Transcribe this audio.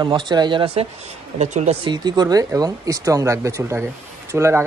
Moisturiser আছে, এটা চুলটা সিল্কি করবে এবং স্ট্রং রাখবে চুলটাকে। চুলের আগা।